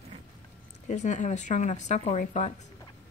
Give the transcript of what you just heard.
He doesn't have a strong enough suckle reflex.